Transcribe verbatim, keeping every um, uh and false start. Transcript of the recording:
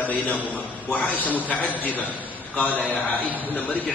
بينهما، وعائشة متعجبة. قال يا عائشة، لما رجع.